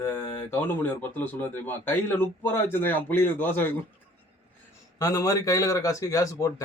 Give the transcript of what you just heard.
கவுண்டமணி ஒரு படத்தில் சொல்லுவா தெரியுமா, கையில் 30 ரூபா வச்சிருந்தேன் என் புள்ளைங்களுக்கு தோசை வாங்கி. அந்த மாதிரி கையில் இருக்கிற காசுக்கு கேஸ் போட்டேன்.